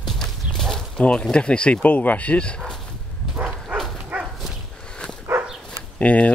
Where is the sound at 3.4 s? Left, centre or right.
Right.